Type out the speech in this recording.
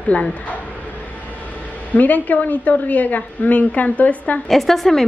Planta. Miren qué bonito riega. Me encantó esta. Esta se me